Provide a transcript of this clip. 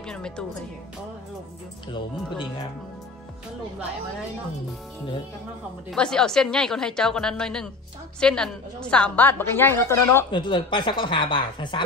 ຢູ່ໃນตู้ อ๋อ หลมอยู่ หลมพอดีงาม มันหลมหลายมาได้เนาะ เนี่ย ข้างนอกเขามาดึง ว่าสิเอาเส้นใหญ่ก่อนให้เจ้าก่อนนั้นหน่อยหนึ่ง เส้นอัน 3 บาทบักใหญ่เนาะตัวนั้นเนาะ เออ ตัวไปสักก็ 5 บาท 3